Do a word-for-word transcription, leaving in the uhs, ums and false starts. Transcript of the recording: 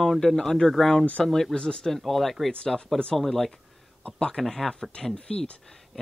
And underground, sunlight resistant, all that great stuff, but it's only like a buck and a half for ten feet.